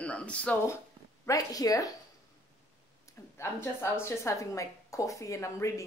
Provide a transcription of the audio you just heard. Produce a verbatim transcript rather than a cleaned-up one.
So right here, I'm just I was just having my coffee and I'm reading.